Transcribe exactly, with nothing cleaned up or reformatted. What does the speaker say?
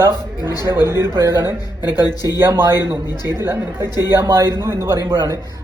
ഇംഗ്ലീഷിലെ വലിയൊരു പ്രയോഗമാണ്. നിനക്കത് ചെയ്യാമായിരുന്നു, നീ ചെയ്തില്ല, നിനക്കത് ചെയ്യാമായിരുന്നു എന്ന് പറയുമ്പോഴാണ്.